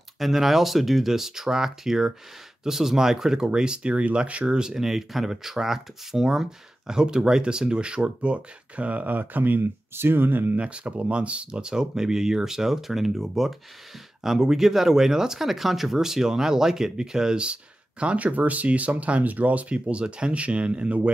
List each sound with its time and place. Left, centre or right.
0.2 s speech: centre; by 4.6 s right
4.6 s speech: centre; by 9.6 s right
9.6 s speech: right
10.6 s speech: right
11.7 s speech: centre; by 21.1 s right